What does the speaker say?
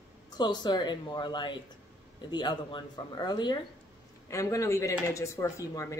Closer and more like the other one from earlier. And I'm gonna leave it in there just for a few more minutes.